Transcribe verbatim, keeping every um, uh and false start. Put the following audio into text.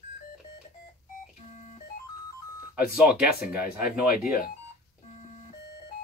This is all guessing, guys. I have no idea.